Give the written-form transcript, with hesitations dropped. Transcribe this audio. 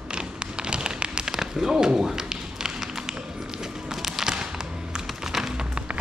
No.